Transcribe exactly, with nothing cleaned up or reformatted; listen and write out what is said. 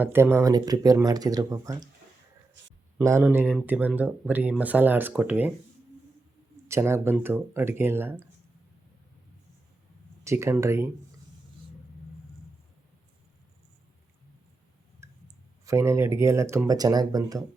ಅತ್ತೆ ಮಾವನೇ ಪ್ರಿಪೇರ್ ಮಾಡ್ತಿದ್ರು ಪಾಪ. ನಾನು ನನ್ನ ಹೆಂಡ್ತಿ ಬಂದು ಬರೀ ಮಸಾಲ ಆಡಿಸ್ಕೊಟ್ವಿ. ಚೆನ್ನಾಗಿ ಬಂತು ಅಡುಗೆ ಎಲ್ಲ. Chicken dry. Finally ಅಡುಗೆ ಎಲ್ಲ ತುಂಬ ಚೆನ್ನಾಗಿ ಬಂತು.